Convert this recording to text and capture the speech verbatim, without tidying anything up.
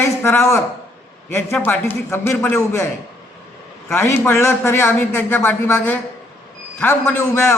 स्तरावर यांच्या पाठीशी खंबीरपणे उभे आहे. काही पडलं तरी आम्ही त्यांच्या पाठीमागे ठामपणे उभे आहोत.